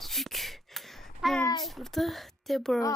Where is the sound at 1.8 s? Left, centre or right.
Centre.